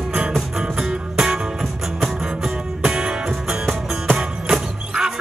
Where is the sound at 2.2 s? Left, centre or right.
Centre.